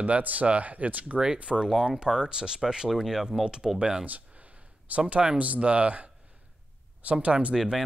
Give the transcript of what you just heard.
It's great for long parts, especially when you have multiple bends. Sometimes the advantage